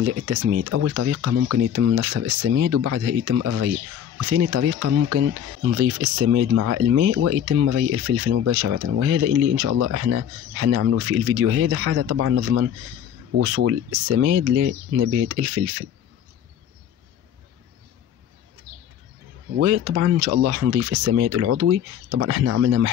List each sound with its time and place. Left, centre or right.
0.2 s speech: right
19.6 s speech: right